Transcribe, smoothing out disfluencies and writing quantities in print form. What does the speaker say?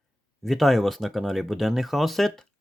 Вітаю вас на каналі Буденний Хаосит.